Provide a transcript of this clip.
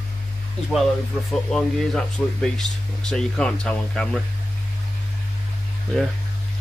He's well over a foot long. He is absolute beast. Like I say, you can't tell on camera. But yeah.